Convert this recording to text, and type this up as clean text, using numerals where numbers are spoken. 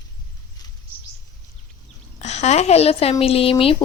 Hi hello family, me.